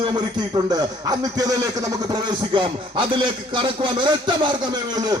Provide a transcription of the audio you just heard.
ഒരുക്കിയിട്ടുണ്ട്. ആ നിത്യതയിലേക്ക് നമുക്ക് പ്രവേശിക്കാം. അതിലേക്ക് കടക്കുവാൻ ഒരൊറ്റ മാർഗമേ ഉള്ളൂ.